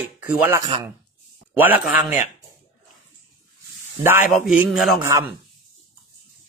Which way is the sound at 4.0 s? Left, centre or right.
Centre.